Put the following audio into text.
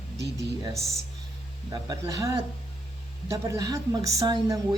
DDS. Dapat lahat mag-sign ng